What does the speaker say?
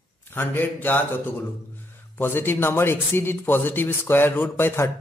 100, যা যতগুলো। Positive number exceed its positive square root by 30।